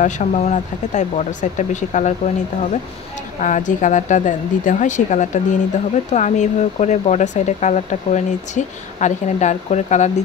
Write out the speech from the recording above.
সম্ভাবনা থাকে, তাই বর্ডার সাইডটা বেশি কালার করে নিতে হবে। আর যে কালারটা দিতে হয় সেই কালারটা দিয়ে নিতে হবে। তো আমি এভাবে করে বর্ডার সাইডে কালারটা করে নিচ্ছি, আর এখানে ডার্ক করে কালার।